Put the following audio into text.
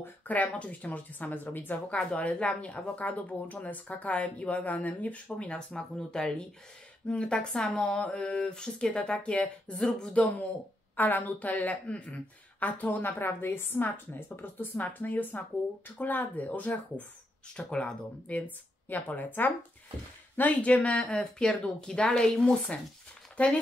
Krem oczywiście możecie same zrobić z awokado, ale dla mnie awokado połączone z kakałem i bananem nie przypomina w smaku Nutelli. Tak samo wszystkie te takie zrób w domu a la Nutelle. A to naprawdę jest smaczne, jest po prostu smaczne i o smaku czekolady, orzechów z czekoladą, więc ja polecam. No i idziemy w pierdółki dalej, musem. Ten jest